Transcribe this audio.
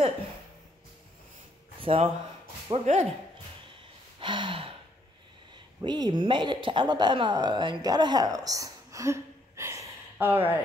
It. So we're good. We made it to Alabama and got a house. All right.